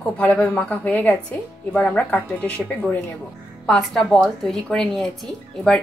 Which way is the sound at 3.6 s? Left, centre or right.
Centre.